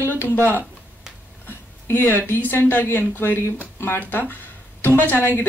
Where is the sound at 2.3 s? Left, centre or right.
Left.